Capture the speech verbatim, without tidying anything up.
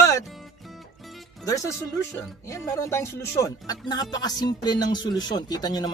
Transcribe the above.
But there's a solution. Yan, meron tayong solusyon. At napakasimple ng solusyon. Kita nyo naman.